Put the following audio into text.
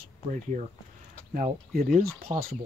right here. Now, it is possible.